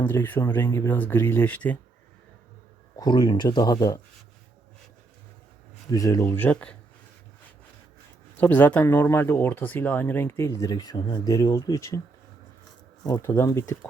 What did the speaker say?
Direksiyonun rengi biraz grileşti. Kuruyunca daha da güzel olacak. Tabi zaten normalde ortasıyla aynı renk değil direksiyon. Yani deri olduğu için ortadan bir tık.